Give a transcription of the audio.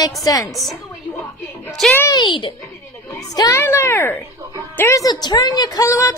Makes sense. Jade! Skylar! There's a turn your color up.